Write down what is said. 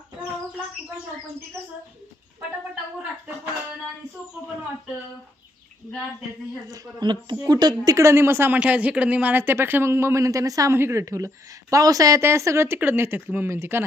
करावंच लागतो कशावर पण, ते कसं पटापटा उरकतं पण आणि सोपं पण वाटतं गारट्याचं ह्याचं परत. आणि कुठं तिकडं निम सामान ठेवायचं, इकडं निम आणायचं, त्यापेक्षा मग मम्मीने त्याने सामान इकडं ठेवलं. पावसाळ्यात त्या सगळं तिकडं नेतात की मम्मीने ती का नाही.